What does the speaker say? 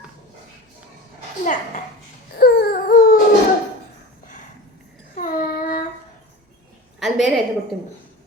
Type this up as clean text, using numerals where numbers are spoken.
ಅಲ್ಲಿ ಬೇರೆ ಐತೆ, ಕೊಡ್ತೀನಿ.